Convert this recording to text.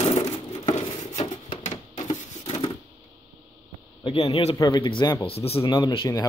Again, here's a perfect example. So this is another machine that